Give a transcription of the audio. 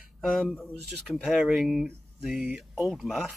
I was just comparing the old Muff.